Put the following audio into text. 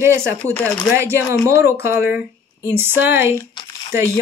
This, I put that red Yamamoto color inside the